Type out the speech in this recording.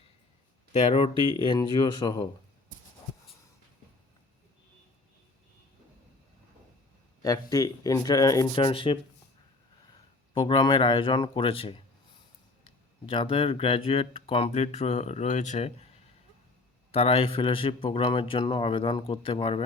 13টি NGO সহ একটি internship প্রোগ্রামের আয়োজন করেছে। যাদের গ্র্যাজুয়েট কমপ্লিট রয়েছে, তারা এই ফেলোশিপ প্রোগ্রামের জন্য আবেদন করতে পারবে।